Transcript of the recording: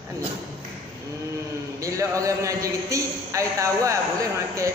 Ni. Bilo ore mengaji reti, air tawa buleh make.